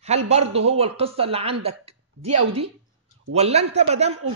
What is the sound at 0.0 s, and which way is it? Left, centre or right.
A man's voice, centre.